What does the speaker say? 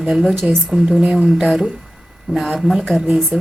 ఇళ్ళల్లో చేసుకుంటూనే ఉంటారు. Normal curries.